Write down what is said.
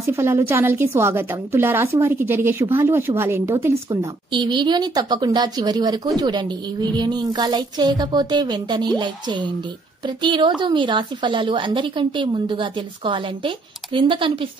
రాశి ఫలాలు ఛానల్ కి స్వాగతం. తులారాశి వారికి జరిగే శుభాలు అశుభాలు ఏంటో తెలుసుకుందాం. ఈ వీడియోని తప్పకుండా చివరి వరకు చూడండి. ఈ వీడియోని ఇంకా లైక్ చేయకపోతే వెంటనే లైక్ చేయండి. ప్రతిరోజు మీ రాశి ఫలాలు అందరికంటే ముందుగా తెలుసుకోవాలంటే క్రింద కనిపిస్తున్న